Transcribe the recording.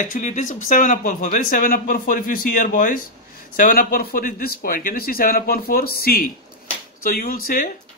Actually it is 7 upon 4. Where is 7 upon 4 if you see here, boys? 7 upon 4 is this point. Can you see 7 upon 4? C. So you will say